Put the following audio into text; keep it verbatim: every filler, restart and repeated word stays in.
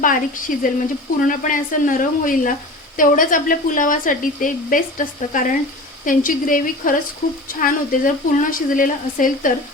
बारीक शिजेल, म्हणजे पूर्णपणे असं नरम होईल ना, तेवढंच आपल्या पुलावासाठी ते बेस्ट असतं, कारण त्यांची ग्रेव्ही खरंच खूप छान होते जर पूर्ण शिजलेलं असेल तर.